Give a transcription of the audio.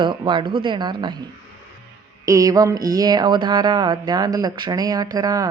वाढू देणार नाही. एवं इये अवधारा ज्ञान लक्षणे 18.